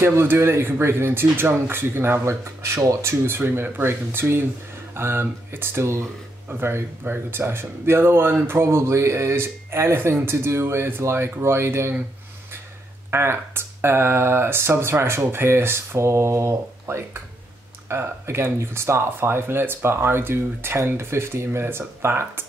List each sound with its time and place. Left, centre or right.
0.0 s speech: right
13.1 s speech: right